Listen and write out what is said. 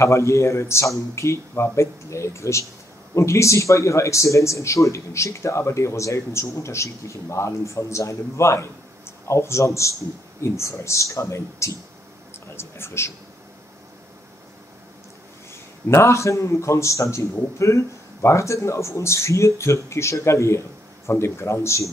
Cavaliere Zanchi war bettlägrig und ließ sich bei ihrer Exzellenz entschuldigen, schickte aber deroselben zu unterschiedlichen Malen von seinem Wein, auch sonsten Infrescamenti, also Erfrischung. Nachen Konstantinopel warteten auf uns vier türkische Galeeren von dem Grand.